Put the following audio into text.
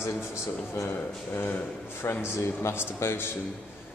In for sort of a frenzied masturbation.